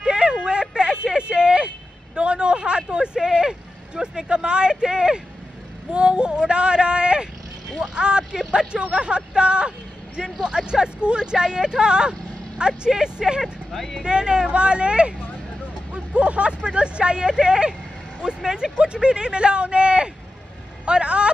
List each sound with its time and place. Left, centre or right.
0.0 s a sound: right
2.1 s vehicle: right
4.3 s a sound: right
7.8 s vehicle: right
10.4 s speech: right
14.0 s speech: right
20.8 s vehicle: right